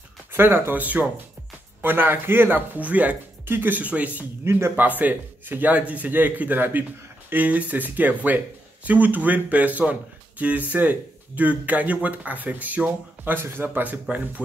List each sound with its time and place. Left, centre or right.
0.3 s speech: right
0.7 s speech: right
3.4 s speech: right
4.5 s speech: right
4.7 s speech: right